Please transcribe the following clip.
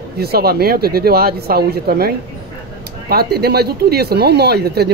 De salvamento, entendeu? A área de saúde também, para atender mais o turista, não nós, atender.